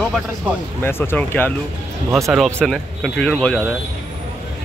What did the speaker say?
मैं सोच रहा हूँ क्या लूँ, बहुत सारे ऑप्शन है, कंफ्यूजन बहुत ज़्यादा है।